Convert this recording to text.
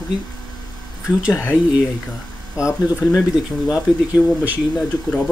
क्योंकि फ्यूचर है ही एआई का। आपने तो फिल्में भी देखी होंगी, वहाँ पे देखिए वो मशीन है जो रॉबर्ट।